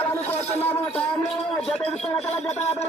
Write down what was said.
కోరుతున్నాము. టైం లేదు. జత జత.